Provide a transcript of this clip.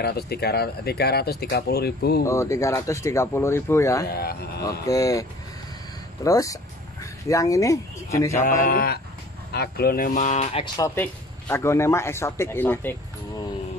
330.000. Oh, 330.000 ya. Ya. Oke. Terus yang ini jenis apa ini? Aglonema eksotik. Aglonema eksotik ini.